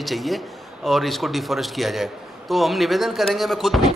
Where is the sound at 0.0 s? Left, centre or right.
Centre.